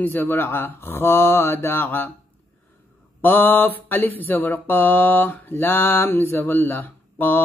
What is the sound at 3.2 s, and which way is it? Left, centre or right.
Mantra, left.